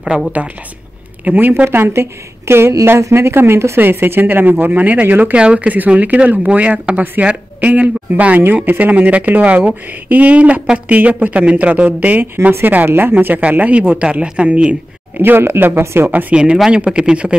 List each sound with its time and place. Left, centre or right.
1.2 s speech: right
15.2 s speech: right
16.1 s speech: right
16.7 s speech: centre